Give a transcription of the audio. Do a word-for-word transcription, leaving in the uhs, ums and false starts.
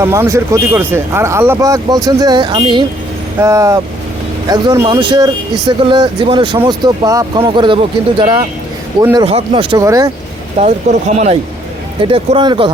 মানুষের ক্ষতি করেছে। আর আল্লাহ পাক বলছেন যে আমি একজন মানুষের ইচ্ছে করলে জীবনের সমস্ত পাপ ক্ষমা করে দেবো, কিন্তু যারা অন্যের হক নষ্ট করে তাদের কোনো ক্ষমা নাই। এটা কোরআনের কথা।